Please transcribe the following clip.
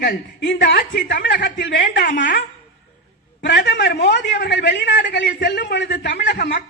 இந்த ஆட்சி தமிழகத்தில் வேண்டாமா? பிரதமர் மோடி அவர்கள் வெளிநாடுகளில் செல்லும் பொழுது தமிழக மக்கள்